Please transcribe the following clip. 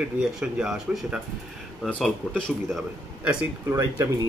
Reaction যা আসবে সেটা সলভ করতে সুবিধা হবে। অ্যাসিড ক্লোরাইডটা আমি নিয়ে